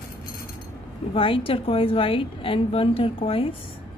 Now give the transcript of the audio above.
White, turquoise, white and one turquoise.